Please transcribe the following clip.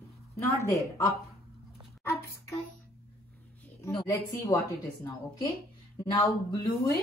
Not there, up. Up sky. No, let's see what it is now, okay? Now glue it.